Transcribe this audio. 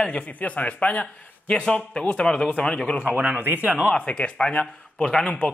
Y oficiosa en España. Y eso, te guste más o te guste menos, yo creo que es una buena noticia, ¿no? Hace que España pues gane un poquito.